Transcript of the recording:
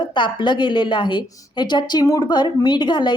तापलं गेलेलं आहे. ह्याच्यात चिमूटभर मीठ घालायचं.